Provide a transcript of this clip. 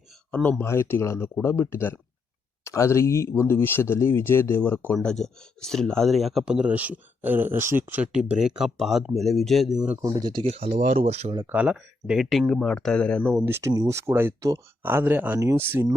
ಅನ್ನೋ ಮಾಹಿತಿಗಳನ್ನು ಕೂಡ ಬಿಟ್ಟಿದ್ದಾರೆ. ಆದರೆ ಈ ಒಂದು ವಿಷಯದಲ್ಲಿ ವಿಜಯ್ ದೇವರಕೊಂಡ ಹೆಸರಿಲ್ಲ. ಆದರೆ ಯಾಕಪ್ಪ ಅಂದರೆ ರಶ್ಮಿತ್ ಶೆಟ್ಟಿ ಬ್ರೇಕಪ್ ಆದಮೇಲೆ ವಿಜಯ್ ದೇವರಕೊಂಡ ಜೊತೆಗೆ ಹಲವಾರು ವರ್ಷಗಳ ಕಾಲ ಡೇಟಿಂಗ್ ಮಾಡ್ತಾ ಇದ್ದಾರೆ ಅನ್ನೋ ಒಂದಿಷ್ಟು ನ್ಯೂಸ್ ಕೂಡ ಇತ್ತು. ಆದರೆ ಆ ನ್ಯೂಸ್ ಇನ್ನೂ.